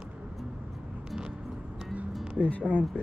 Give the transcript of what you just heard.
Fish on.